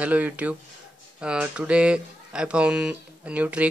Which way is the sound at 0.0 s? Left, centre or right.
Centre.